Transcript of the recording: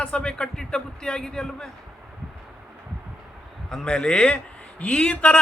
ಸಭೆ ಕಟ್ಟಿಟ್ಟ ಬುತ್ತಿಯಾಗಿದೆ ಅಲ್ವೇ? ಅಂದಮೇಲೆ ಈ ಥರ.